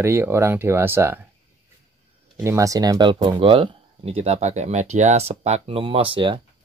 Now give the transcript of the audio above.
Dari orang dewasa. Ini masih nempel bonggol. Ini kita pakai media sphagnum moss ya.